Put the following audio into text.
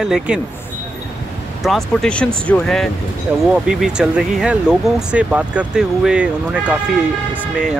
लेकिन ट्रांसपोर्टेशंस जो है वो अभी भी चल रही है। लोगों से बात करते हुए उन्होंने काफ़ी इसमें।